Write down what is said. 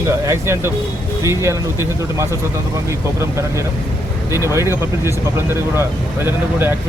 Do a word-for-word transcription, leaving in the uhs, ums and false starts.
Accident free చేయాలనే ఉద్దేశంతో మాస సందర్భంగా ఈ ప్రోగ్రామ్ కండక్ట్ చేయడం, దీన్ని వైడ్గా పబ్లిక్ చేసి పబ్లిక్ అందరూ కూడా, ప్రజలందరూ కూడా.